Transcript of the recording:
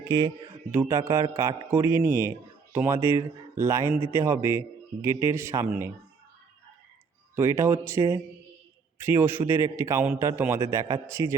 2 টাকার কাট করিয়ে নিয়ে তোমাদের লাইন দিতে হবে গেটের সামনে। তো এটা হচ্ছে ফ্রি ওষুধের একটি কাউন্টার, তোমাদের দেখাচ্ছি।